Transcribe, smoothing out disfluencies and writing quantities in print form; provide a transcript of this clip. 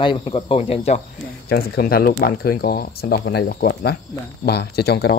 គាត់ពោអញ្ចឹងចុះអញ្ចឹងសង្ឃឹមថាលោកបានឃើញក៏សន្តោសប្រណីរបស់គាត់ណា។ បាទ ជាចុងក្រោយ។